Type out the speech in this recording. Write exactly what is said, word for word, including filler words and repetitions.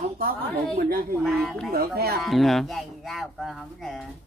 Không có cái bụng mình thì cũng được ha. Ừ. Dày rau còn không được.